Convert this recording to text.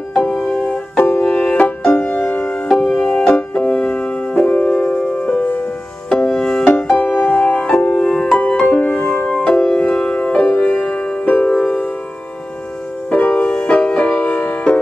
(no speech)